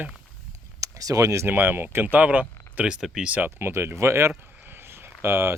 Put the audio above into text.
Сьогодні знімаємо Кентавра 350 модель VR.